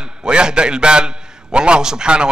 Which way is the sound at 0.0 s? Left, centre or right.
Right.